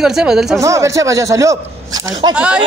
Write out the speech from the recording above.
El Sebas, el Sebas. No, el Sebas ya salió. Ay.